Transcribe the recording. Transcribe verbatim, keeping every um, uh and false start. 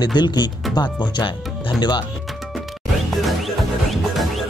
दिल की बात पहुंचाएं। धन्यवाद।